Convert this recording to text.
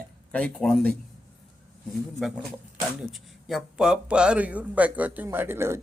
கை குழந்தை. Urine bag மட்டும் தள்ளி வச்சு எப்போ பாரு யூரின் பேக் வச்சு மடியில் வச்சு.